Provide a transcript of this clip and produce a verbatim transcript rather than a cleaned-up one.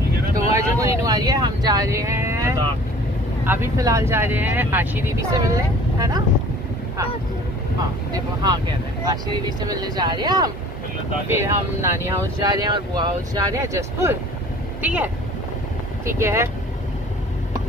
तो अर्जुन को नीनू आ रही है, हम जा रहे हैं अभी फिलहाल जा रहे हैं आशी दीदी से मिलने, है ना? हाँ हाँ देखो, हाँ कह रहे हैं आशी दीदी से मिलने जा रहे हैं हम। फिर हम नानी हाउस जा रहे हैं और बुआ हाउस जा रहे हैं जसपुर। ठीक है ठीक है।